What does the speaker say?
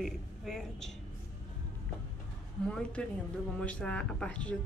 Verde. Muito lindo. Eu vou mostrar a parte de